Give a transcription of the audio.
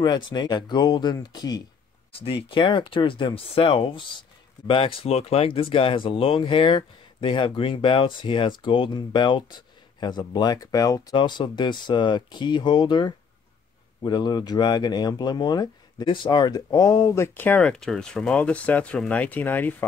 Red Snake, a golden key. The characters themselves, backs look like this guy has a long hair. They have green belts. He has golden belt, has a black belt. Also this key holder with a little dragon emblem on it. These are all the characters from all the sets from 1995.